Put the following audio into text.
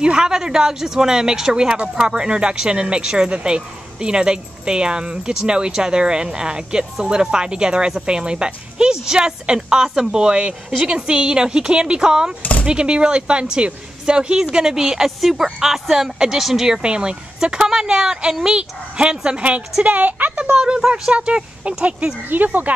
You have other dogs, just want to make sure we have a proper introduction and make sure that they get to know each other and get solidified together as a family. But he's just an awesome boy. As you can see, you know, he can be calm, but he can be really fun too. So he's going to be a super awesome addition to your family. So come on down and meet Handsome Hank today at the Baldwin Park Shelter and take this beautiful guy.